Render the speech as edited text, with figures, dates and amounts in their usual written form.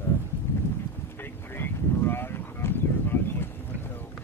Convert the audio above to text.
Big 3, Mirage, Officer.